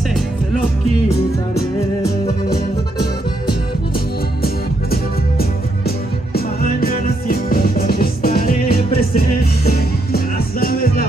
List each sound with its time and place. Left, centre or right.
2.2 s music: left
4.9 s music: left